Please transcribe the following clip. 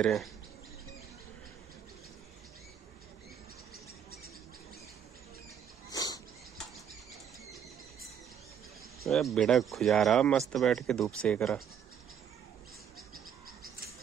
रहे हैं। बेड़ा खुजा रहा, मस्त बैठ के धूप सेक रहा।